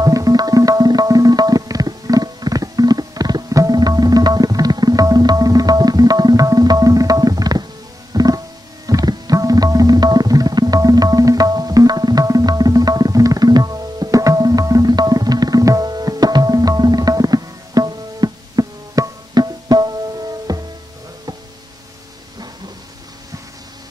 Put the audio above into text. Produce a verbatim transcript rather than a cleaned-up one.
(no speech)